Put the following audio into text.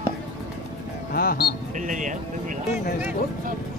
हाँ हाँ, फिर इसको।